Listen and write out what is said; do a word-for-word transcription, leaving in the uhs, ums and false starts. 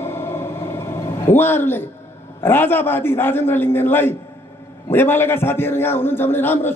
उहाँहरूले राजावादी राजेन्द्र लिङ्गदेनलाई, एमालेका साथीहरू यहाँ हुनुहुन्छ भने राम्रो।